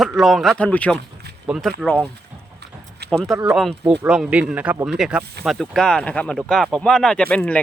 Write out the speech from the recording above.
ทดลองครับท่านผู้ชม ผมทดลองปลูกลงดินนะครับ ผมเนี่ยครับมาตุก้านะครับมาตุก้า ผมว่าน่าจะเป็นแหล่ง